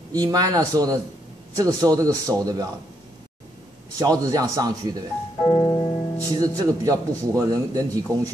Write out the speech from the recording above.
E minor 的时候呢，这个时候这个手对不对？小指这样上去，对不对？其实这个比较不符合人体工学。